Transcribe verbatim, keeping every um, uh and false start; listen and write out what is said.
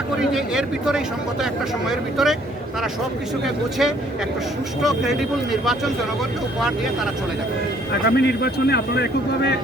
করি যে এর ভিতরেই সঙ্গত একটা সময়ের ভিতরে তারা সব কিছুকে গুছে একটা সুষ্ঠু ক্রেডিবল নির্বাচন জনগণকে উপহার দিয়ে তারা চলে যাবে। আগামী নির্বাচনে আপনারা এককভাবে।